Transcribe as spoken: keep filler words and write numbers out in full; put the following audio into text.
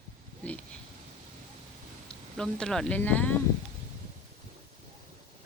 นี่ ลมตลอดเลยนะ